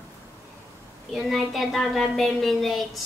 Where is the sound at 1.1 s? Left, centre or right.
Centre.